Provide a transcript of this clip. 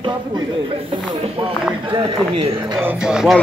Up with it, and you know, while we're getting it. While